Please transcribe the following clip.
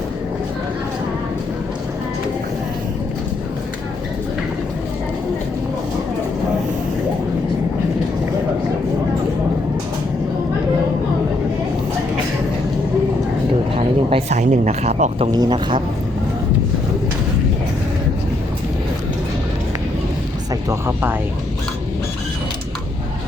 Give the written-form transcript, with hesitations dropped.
ดูทางนิดนึงไปสายหนึ่งนะครับ ออกตรงนี้นะครับ ใส่ตัวเข้าไป